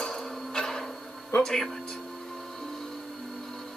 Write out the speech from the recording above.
Oh. Damn it!